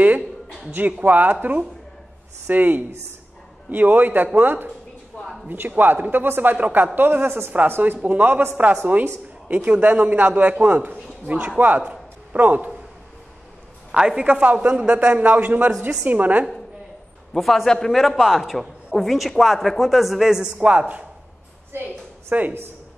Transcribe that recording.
De 4, 6 e 8 é quanto? 24. 24. Então você vai trocar todas essas frações por novas frações em que o denominador é quanto? 24. Pronto. Aí fica faltando determinar os números de cima, né? Vou fazer a primeira parte, ó. O 24 é quantas vezes 4? 6. 6.